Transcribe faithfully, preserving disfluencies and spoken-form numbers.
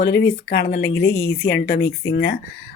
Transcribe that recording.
ഒരു വിസ്കാണെന്നുണ്ടെങ്കിൽ ഈസിയാണ് കേട്ടോ മിക്സിങ്.